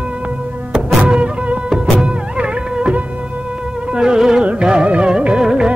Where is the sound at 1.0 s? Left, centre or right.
Right.